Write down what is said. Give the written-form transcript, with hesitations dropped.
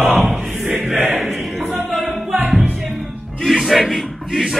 Qui s'éclaire. Nous sommes dans le bois qui gémit. Qui gémit, qui.